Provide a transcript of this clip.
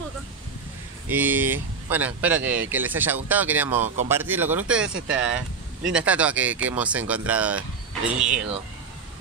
Y bueno, espero que les haya gustado. Queríamos compartirlo con ustedes, esta linda estatua que hemos encontrado de Diego.